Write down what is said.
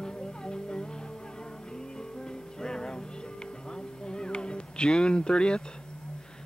Right around. June 30th.